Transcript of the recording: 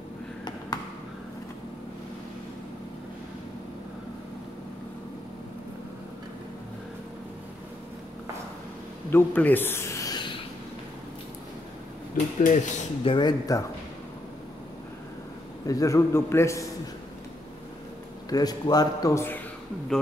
Dúplex, dúplex de venta. Este es un dúplex, 3 cuartos, 2.